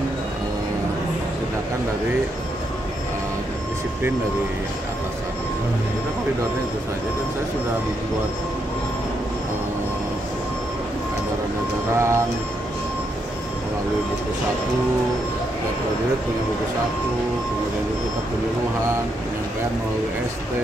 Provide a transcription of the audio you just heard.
Tindakan dari disiplin dari atasan. Kita koridornya itu saja, dan saya sudah membuat edaran-edaran melalui buku saku, tiap prajurit punya buku saku, kemudian juga kita penyuluhan, penyampaian melalui ST.